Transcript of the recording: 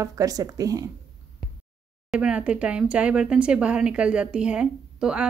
कर सकते हैं। चाय बनाते टाइम चाय बर्तन से बाहर निकल जाती है तो आप।